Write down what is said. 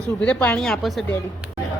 ઊભી રે, પાણી આપે છે ડેડી.